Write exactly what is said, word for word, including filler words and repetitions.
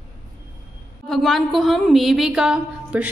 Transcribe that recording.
भगवान को हम मेवे का।